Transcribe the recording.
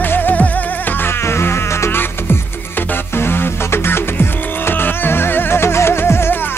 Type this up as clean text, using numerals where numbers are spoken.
(no speech)